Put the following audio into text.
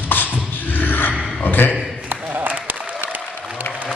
Okay?